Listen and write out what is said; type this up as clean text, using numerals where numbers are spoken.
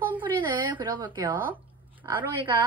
폼프린을 그려볼게요. 아롱이가